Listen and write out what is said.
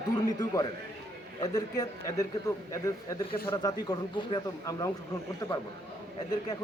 দুর্নীতিও করে না। এদেরকে ছাড়া জাতি গঠন প্রক্রিয়া তো আমরা অংশগ্রহণ করতে পারবো না। এদেরকে এখন।